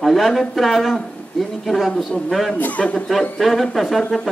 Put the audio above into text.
Allá a la entrada tienen que ir dando sus nombres, porque pueden pasar.